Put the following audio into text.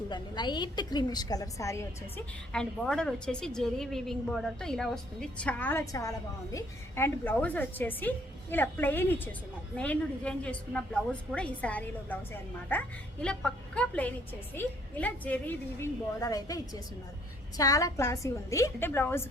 చూడండి, light creamish colour sari వచ్చేసి and border వచ్చేసి జెరీ వీవింగ్ బార్డర్తో ఇలా వస్తుంది. చాలా చాలా బాగుంది. అండ్ బ్లౌజ్ వచ్చేసి ఇలా ప్లెయిన్ ఇచ్చేస్తున్నారు. నేను డిజైన్ చేసుకున్న బ్లౌజ్ కూడా ఈ శారీలో బ్లౌజే అనమాట. ఇలా పక్కా ప్లెయిన్ ఇచ్చేసి ఇలా జెరీ వీవింగ్ బార్డర్ అయితే ఇచ్చేస్తున్నారు. చాలా క్లాసీ ఉంది. అంటే బ్లౌజ్.